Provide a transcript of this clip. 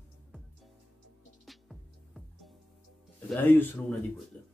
E beh, io sono una di quelle.